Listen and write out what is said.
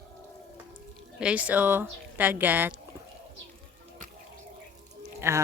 Guys, oh, dagat.